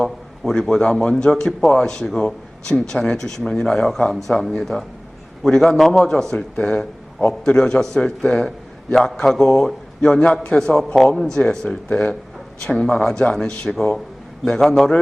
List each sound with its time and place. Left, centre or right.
0.0 s a man's voice: centre
12.6 s speech: centre